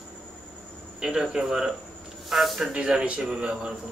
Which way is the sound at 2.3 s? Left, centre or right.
Centre.